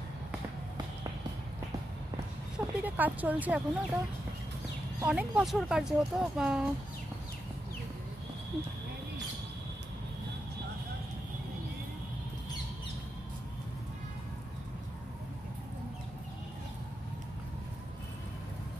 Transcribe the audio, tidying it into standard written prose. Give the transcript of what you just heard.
সব দিকে কাজ চলছে এখনো। এটা অনেক বছর কাজ যেহেতু।